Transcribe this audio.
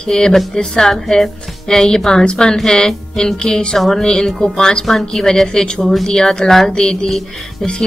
32 साल है। ये बांझपन है। इनके शौहर ने इनको बांझपन की वजह से छोड़ दिया, तलाक दे दी। इसकी।